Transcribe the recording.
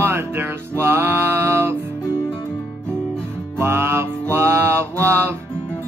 There's love. Love, love, love.